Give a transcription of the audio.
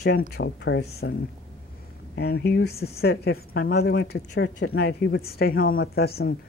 Gentle person. And he used to sit, if my mother went to church at night, he would stay home with us and